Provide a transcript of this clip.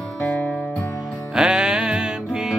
And he